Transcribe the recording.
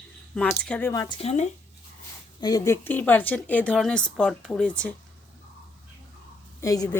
মাঝখানে মাঝখানে এই যে দেখতেই পারছেন এ ধরনের স্পট পড়েছে। এই যে।